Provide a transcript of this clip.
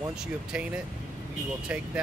Once you obtain it, you will take that.